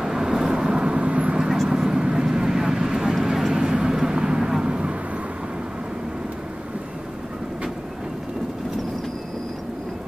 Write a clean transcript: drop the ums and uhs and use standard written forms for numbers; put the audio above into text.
Kövesd a fölületi jobbra, majd kövesd a fölötti jobbra.